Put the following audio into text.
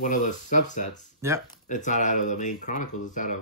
One of the subsets. Yep. It's not out of the main Chronicles. It's out of.